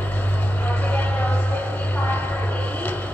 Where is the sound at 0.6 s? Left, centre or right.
Left.